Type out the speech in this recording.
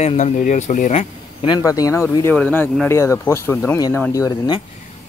இருந்தாலும் இந்த வீடியோவில் சொல்லிடுறேன். என்னென்னு பார்த்தீங்கன்னா, ஒரு வீடியோ வருதுன்னா அதுக்கு முன்னாடி அதை போஸ்ட் வந்துடும் என்ன வண்டி வருதுன்னு.